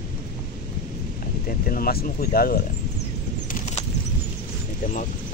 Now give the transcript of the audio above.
Aqui tem que ter no máximo cuidado, galera. Tem que ter